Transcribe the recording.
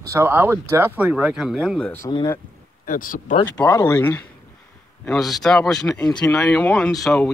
So I would definitely recommend this. I mean, it's Burch Bottling. It was established in 1891, so